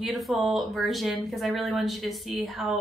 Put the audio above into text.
Beautiful version because I really wanted you to see how